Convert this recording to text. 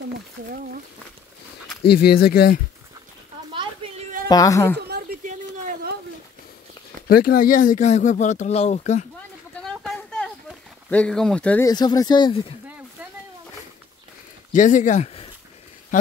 Y fíjese que A Marvin le hubiera paja. Dicho, Marvin tiene uno de doble. Pero es que la Jessica se fue para otro lado a buscar. Bueno, ¿por qué no lo buscaron ustedes, pues? Ve que como usted dice, se ofreció Jessica. Ve, usted me dijo a mí. Jessica.